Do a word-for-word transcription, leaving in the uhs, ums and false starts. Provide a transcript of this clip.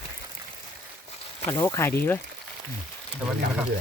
พะโล้ขายดีเว้ย แต่วันนี้นะครับ